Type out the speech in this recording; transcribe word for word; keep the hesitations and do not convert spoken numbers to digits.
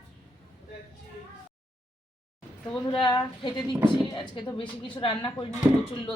তো বন্ধুরা খেতে দিচ্ছি। আজকে তো বেশি কিছু রান্না করিনি, প্রচুর।